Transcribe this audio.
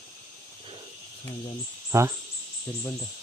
Saan dyan? Ha? Diyan banda.